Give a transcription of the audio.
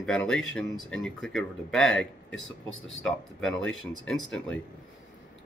Ventilations and you click over the bag, it's supposed to stop the ventilations instantly.